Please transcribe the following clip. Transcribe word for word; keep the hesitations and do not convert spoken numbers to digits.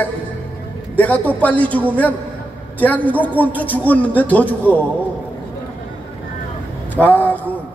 내가 또 빨리 죽으면 대한민국 권투 죽었는데 더 죽어. 아, 그.